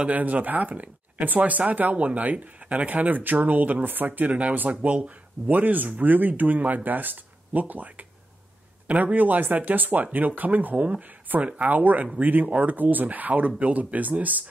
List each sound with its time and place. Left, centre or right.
0.0 s speech: right